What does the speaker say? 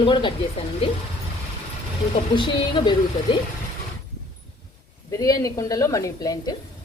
కూడా కట్ చేశానండి, ఇంకా బుషీగా పెరుగుతుంది. బిర్యానీ కుండలో మనీ ప్లాంట్.